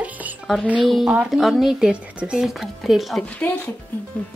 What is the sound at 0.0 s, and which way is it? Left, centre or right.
Music, centre.